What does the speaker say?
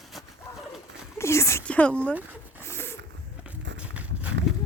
Gerizekalılar.